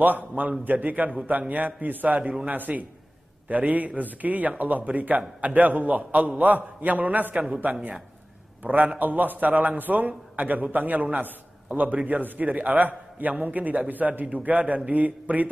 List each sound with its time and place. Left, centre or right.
0.4 s a man's voice: right
8.6 s a man's voice: right